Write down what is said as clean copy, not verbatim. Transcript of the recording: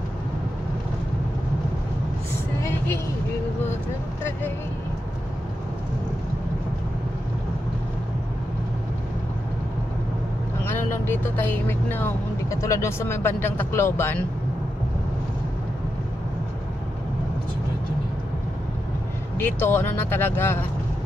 Say you would obey. Ang ano lang dito, tahimik na oh. Hindi katulad doon sa may bandang Tacloban. Syudad yun eh. Dito, ano na talaga.